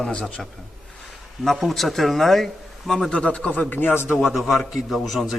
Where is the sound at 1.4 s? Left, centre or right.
Centre.